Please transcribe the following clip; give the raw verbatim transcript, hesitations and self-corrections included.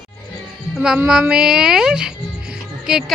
মাম্মামের cake.